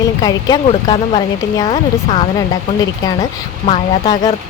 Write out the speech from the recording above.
കഴിക്കാൻ കൊടുക്കാമെന്നും പറഞ്ഞിട്ട് ഞാനൊരു സാധനം ഉണ്ടാക്കിക്കൊണ്ടിരിക്കുകയാണ്. മഴ തകർത്ത്.